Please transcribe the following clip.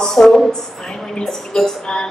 Also smiling as he looks on.